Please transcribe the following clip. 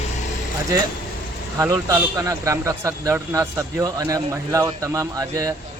આજે હાલોલ તાલુકાના ગ્રામ રક્ષક દળના સભ્યો અને મહિલાઓ તમામ આજે.